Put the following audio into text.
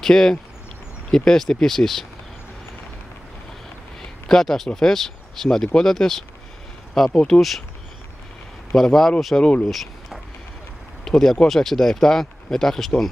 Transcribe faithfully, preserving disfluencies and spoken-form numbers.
Και υπέστη επίσης καταστροφές σημαντικότατες από τους βαρβάρους Ερούλους το διακόσια εξήντα επτά μετά Χριστόν.